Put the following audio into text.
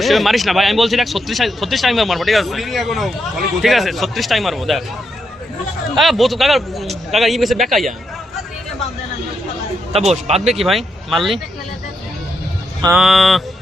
সে মারিস না ভাই, আমি বলছি দেখ 36 টাইম মারবো, ঠিক আছে? ঠিক আছে, 36 টাইম মারবো দেখ। হ্যাঁ বোত কাকা, কাকা ই গেছে বেকাইয়া। তা বস, বাদবে কি ভাই মারলি?